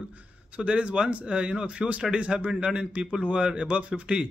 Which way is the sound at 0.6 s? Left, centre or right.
Right.